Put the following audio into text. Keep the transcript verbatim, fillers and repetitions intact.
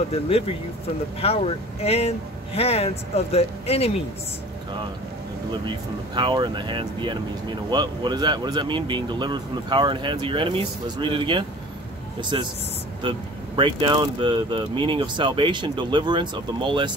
Deliver you from the power and hands of the enemies. God, and deliver you from the power and the hands of the enemies. Meaning what? What is that? What does that mean? Being delivered from the power and hands of your enemies? Let's read it again. It says the breakdown, the, the meaning of salvation, deliverance of the molest.